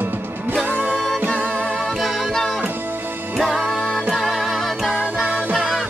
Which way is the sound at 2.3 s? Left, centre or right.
Centre.